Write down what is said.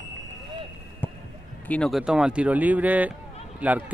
Quino que toma el tiro libre.